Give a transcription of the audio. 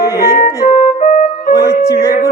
ওই চিড়েগুলো।